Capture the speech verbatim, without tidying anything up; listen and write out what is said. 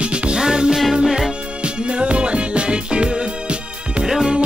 I've never met no one like you. I don't.